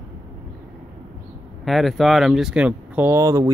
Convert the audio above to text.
I had a thought, I'm just gonna pull all the